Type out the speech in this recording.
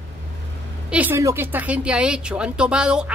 Eso es lo que esta gente ha hecho. Han tomado